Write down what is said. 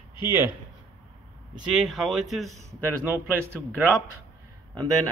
Here, you see how it is? There is no place to grab. And then